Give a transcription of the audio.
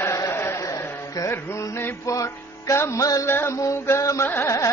கருணை போல் கமல முகம.